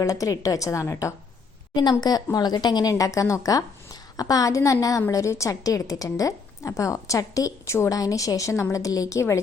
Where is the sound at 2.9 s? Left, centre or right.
Left.